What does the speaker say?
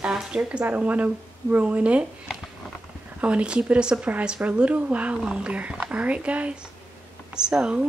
After, because I don't want to ruin it. I want to keep it a surprise for a little while longer. Alright guys, so.